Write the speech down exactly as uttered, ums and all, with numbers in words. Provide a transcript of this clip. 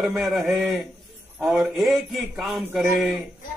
में रहे और एक ही काम करे।